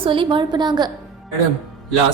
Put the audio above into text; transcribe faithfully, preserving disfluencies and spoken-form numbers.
சொல்லி மழுப்புனாங்க. Madam.